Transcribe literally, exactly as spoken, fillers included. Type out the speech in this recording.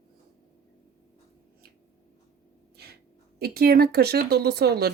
iki yemek kaşığı dolusu olur.